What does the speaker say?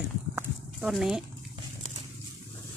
ต้นนี้